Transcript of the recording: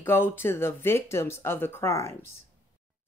Go to the victims of the crimes.